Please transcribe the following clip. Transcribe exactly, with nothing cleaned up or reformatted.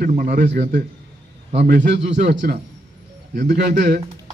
మా నరేష్ అంతే ఆ మెసేజ్ చూసే వచ్చిన. ఎందుకంటే.